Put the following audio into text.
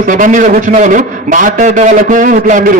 సభ మీద కూర్చున్న వాళ్ళు మాట్లాడే వాళ్ళకు ఇట్లా మీరు.